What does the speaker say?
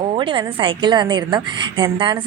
ഓടി വന്ന് സൈക്കിളിൽ വന്നിരുന്നു. എന്താണ്?